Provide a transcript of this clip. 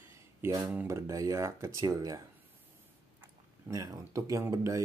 yang berdaya kecil ya. Nah, untuk yang berdaya